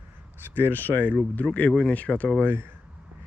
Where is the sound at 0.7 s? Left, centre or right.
Left.